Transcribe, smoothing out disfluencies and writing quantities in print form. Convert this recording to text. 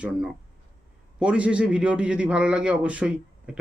জন্য। পরিশেষে ভিডিওটি যদি ভালো লাগে অবশ্যই একটা